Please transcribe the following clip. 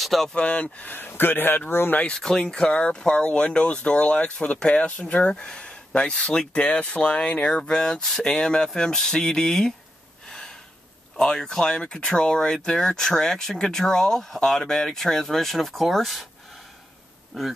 Stuff on, good headroom, nice clean car, power windows, door locks for the passenger, nice sleek dash line, air vents, AM, FM, CD. All your climate control right there, traction control, automatic transmission, of course. Your